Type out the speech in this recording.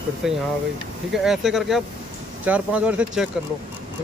फिर से यहाँ आ गई, ठीक है। ऐसे करके आप 4-5 बार इसे चेक कर लो।